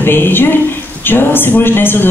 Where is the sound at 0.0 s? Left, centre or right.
Left.